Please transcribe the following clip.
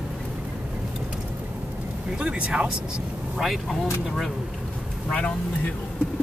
I mean, look at these houses right on the road, right on the hill.